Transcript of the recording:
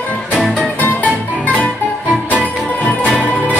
(no speech)